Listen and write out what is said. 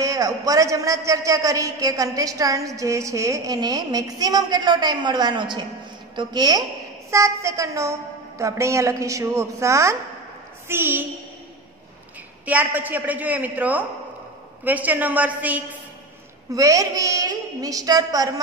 ઉપર જ હમણાં જ ચર્ચા કરી કે કન્ટેસ્ટન્ટ જે છે એને મેક્સિમમ કેટલો ટાઈમ મળવાનો છે? તો કે 7 સેકન્ડનો. તો આપણે અહીંયા લખીશું ઓપ્શન સી. ત્યાર પછી આપણે જોઈએ મિત્રો, question number 6, where will Mister Parmar